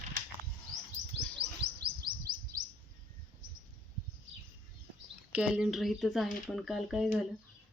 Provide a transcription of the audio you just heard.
Calendar इथंच आहे, पण काल काय झालं?